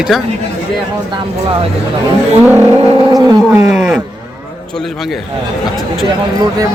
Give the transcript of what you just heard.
এটা? এটা এখন দাম বলা হয়েছে। 40 ভাঙে? আচ্ছা। কিন্তু এখন লোটে।